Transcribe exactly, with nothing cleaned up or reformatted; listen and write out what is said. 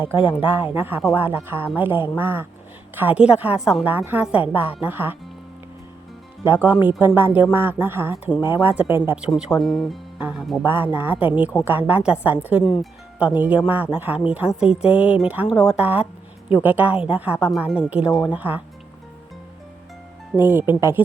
ก็ยังได้นะคะ เพราะว่าราคาไม่แรงมาก ขายที่ราคาสองล้านห้าแสนบาทนะคะ แล้วก็มีเพื่อนบ้านเยอะมากนะคะ ถึงแม้ว่าจะเป็นแบบชุมชนหมู่บ้านนะ แต่มีโครงการบ้านจัดสรรขึ้นตอนนี้เยอะมากนะคะ มีทั้ง ซี เจ มีทั้งโลตัสอยู่ใกล้ๆนะคะ ประมาณ หนึ่งกิโลนะคะ นี่เป็นแปลงที่